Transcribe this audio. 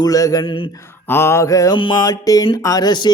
உலகன் ஆக மாட்டேன் அரசே.